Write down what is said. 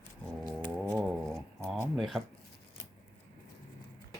โอ้หอมเลยครับ